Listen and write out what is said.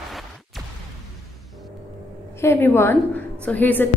Hey everyone, so here's a